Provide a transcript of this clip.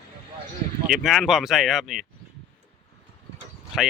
เก็บงานพร้อมใส่นะครับนี่ ไถ